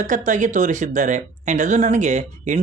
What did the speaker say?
ಸಖತ್ತಾಗಿ ತೋರಿಸಿದ್ದಾರೆ. ಆ್ಯಂಡ್ ಅದು ನನಗೆ.